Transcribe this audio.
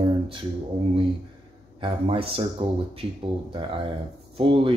Learn to only have my circle with people that I have fully.